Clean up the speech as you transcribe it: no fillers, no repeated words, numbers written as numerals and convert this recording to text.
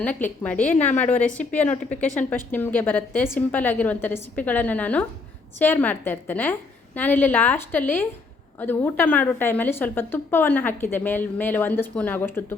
Click ಮಾಡಿ. ನಾ ಮಾಡುವ ರೆಸಿಪಿಯ ನೋಟಿಫಿಕೇಷನ್ ಫಸ್ಟ್ ನಿಮಗೆ ಬರುತ್ತೆ. ಸಿಂಪಲ್ ಆಗಿರುವಂಥ ರೆಸಿಪಿಗಳನ್ನು ನಾನು ಶೇರ್ ಮಾಡ್ತಾ ಇರ್ತೇನೆ. ನಾನಿಲ್ಲಿ ಲಾಸ್ಟಲ್ಲಿ ಅದು ಊಟ ಮಾಡೋ ಟೈಮಲ್ಲಿ ಸ್ವಲ್ಪ ತುಪ್ಪವನ್ನು ಹಾಕಿದ್ದೆ. ಮೇಲೆ ಒಂದು ಸ್ಪೂನ್ ಆಗುವಷ್ಟು ತುಪ್ಪ.